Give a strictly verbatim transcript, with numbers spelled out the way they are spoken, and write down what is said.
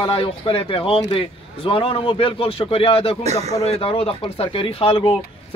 یو ښکلی پیغام دی. ځوانانو مو بالکل شکریا ادا کوم د خپلو ادارو، د خپل سرکاري خلکو.